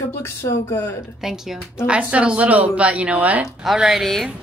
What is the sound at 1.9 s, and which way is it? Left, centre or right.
A woman's voice, centre.